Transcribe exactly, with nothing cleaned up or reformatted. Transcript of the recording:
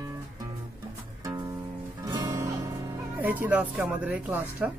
এই ছিল আজকে আমাদের এই ক্লাসটা।